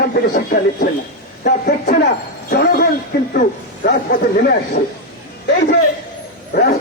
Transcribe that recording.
থেকে শিক্ষা নিচ্ছেন না, তা দেখছে না জনগণ কিন্তু রাজপথে নেমে আসছে। এই যে।